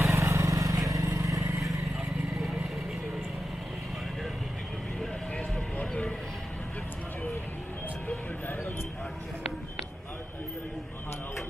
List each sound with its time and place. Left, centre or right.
0.1 s vehicle: right
1.7 s vehicle: centre
5.8 s music: left